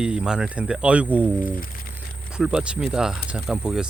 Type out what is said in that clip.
많을 텐데, 아이고, 풀밭입니다. 잠깐 보겠습니다.